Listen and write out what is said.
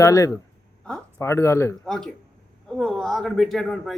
కాలేదు. ఆ? పాడు కాలేదు. ఓకే, అక్కడ పెట్టేటువంటి ప్రయత్నం.